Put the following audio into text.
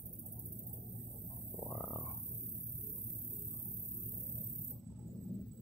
Wow.